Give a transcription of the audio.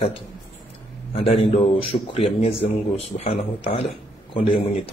Wabarakatuh. Handani ndo shukuri ya Mwenyezi Mungu Subhanahu wa Ta'ala, konde mwenye.